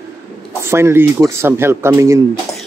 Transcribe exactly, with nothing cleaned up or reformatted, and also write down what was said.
Finally, you got some help coming in.